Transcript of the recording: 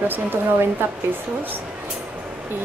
490 pesos. Y